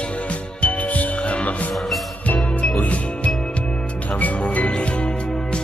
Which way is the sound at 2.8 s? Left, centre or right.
Left.